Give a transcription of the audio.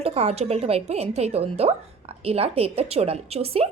కాజా belt వైపు ఎంత అయితే ఉందో ఇలా టేప్తో చూడాలి. చూసి.